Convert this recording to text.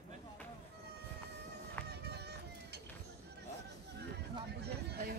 أيوه.